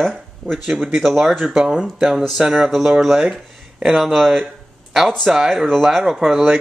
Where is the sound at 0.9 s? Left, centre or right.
Centre.